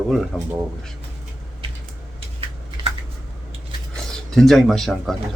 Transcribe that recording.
한번 먹어보겠습니다. 된장이 맛이 안 같아요.